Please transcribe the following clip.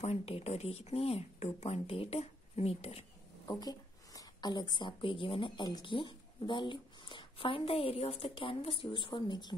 8 और ये कितनी है 2.8 मीटर। ओके, अलग से आपको ये गिवन है एल की value. Find the area of the canvas use for making.